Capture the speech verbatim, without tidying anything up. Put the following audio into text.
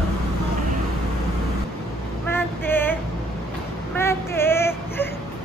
待って待って。